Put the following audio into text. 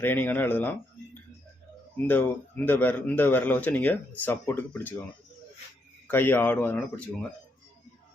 ட்ரைனிங்கான எழுதலாம். இந்த விரலை வச்சு நீங்கள் சப்போர்ட்டுக்கு பிடிச்சிக்கோங்க. கையை ஆடும், அதனால் பிடிச்சிக்கோங்க.